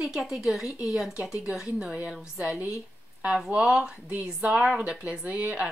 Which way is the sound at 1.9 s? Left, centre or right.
Right.